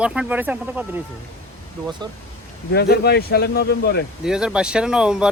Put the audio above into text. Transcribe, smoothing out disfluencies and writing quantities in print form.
Work permit বাড়িয়েছে আপনাদের কতদিন হয়েছে? 2 বছর। 2022 সালের নভেম্বরে। 2022 সালের নভেম্বর।